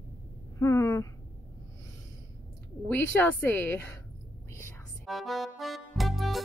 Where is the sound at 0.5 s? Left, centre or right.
Left.